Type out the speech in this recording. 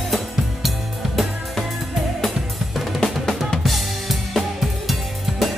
(no speech)